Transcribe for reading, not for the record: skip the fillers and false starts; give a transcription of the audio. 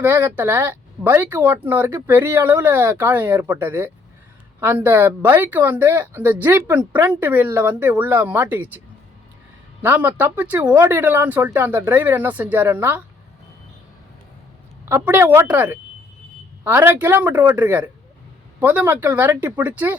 வேகத்தில் பைக்கு ஓட்டுனவருக்கு பெரிய அளவில் காயம் ஏற்பட்டது. அந்த பைக்கு வந்து அந்த ஜீப்பின் ஃப்ரண்ட் வீலில் வந்து உள்ளே மாட்டிக்கிச்சு. நாம் தப்பிச்சு ஓடிடலான்னு சொல்லிட்டு அந்த டிரைவர் என்ன செஞ்சாருன்னா அப்படியே ஓட்டுறாரு. அரை கிலோமீட்டர் ஓட்டிருக்காரு. பொதுமக்கள் விரட்டி பிடிச்சி.